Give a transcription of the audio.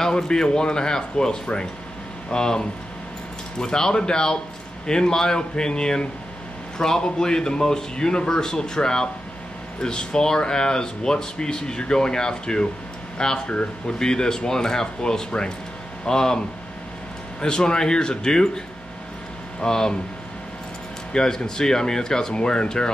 That would be a 1.5 coil spring. Without a doubt, in my opinion, probably the most universal trap as far as what species you're going after would be this 1.5 coil spring. This one right here is a Duke. You guys can see, I mean, it's got some wear and tear.